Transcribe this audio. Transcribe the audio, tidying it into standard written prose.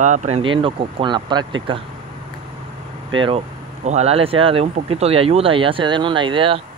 Aprendiendo con la práctica, pero ojalá les sea de un poquito de ayuda y ya se den una idea.